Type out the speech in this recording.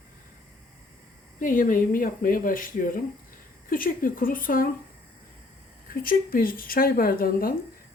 Ve yemeğimi yapmaya başlıyorum. Küçük bir kuru soğan, küçük bir çay bardağından.